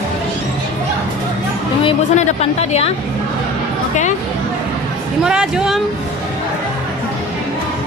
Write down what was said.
Tunggu ibu sana depan tadi ya. Oke. Imora, jom.